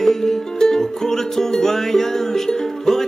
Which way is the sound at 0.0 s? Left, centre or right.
Centre.